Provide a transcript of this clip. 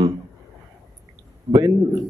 When